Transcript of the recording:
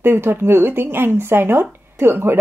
Từ thuật ngữ tiếng Anh Synod, Thượng Hội.